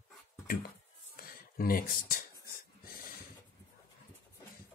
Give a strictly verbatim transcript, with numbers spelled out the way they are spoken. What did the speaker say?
two. Next.